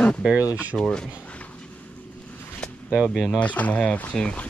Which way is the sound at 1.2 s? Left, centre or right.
Left.